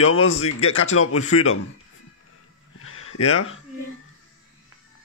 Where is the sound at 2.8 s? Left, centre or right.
Left.